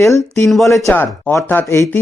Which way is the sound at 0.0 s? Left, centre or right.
Left.